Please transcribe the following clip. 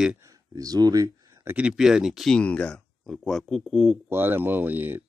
Vizuri, lakini pia ni kinga kwa kuku, kwa wale ambao wenye.